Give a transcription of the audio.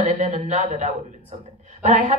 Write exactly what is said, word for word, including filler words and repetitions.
And then another, that would have been something. But I have.